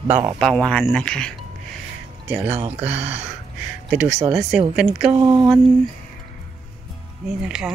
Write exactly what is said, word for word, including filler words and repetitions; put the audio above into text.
บ่อปลาวาฬนะคะ เดี๋ยวเราก็ ไปดูโซลาร์เซลล์กันก่อน นี่นะคะ